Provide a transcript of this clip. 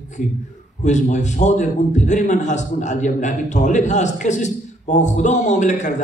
که who is my father، اون پدر من هست، اون علی بن ابی طالب هست، کسی با خدا معامله کرده.